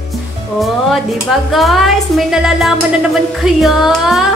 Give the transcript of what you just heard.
Oh, di ba guys? May nalalaman na naman kayo.